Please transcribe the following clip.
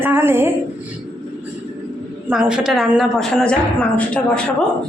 তাহলে মাংসটা রান্না বসানো যাক। মাংসটা বসাবো।